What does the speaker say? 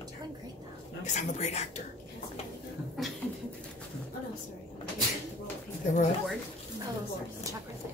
Doing great though. Because I'm a great actor. Oh no, sorry. The board. Oh, the board.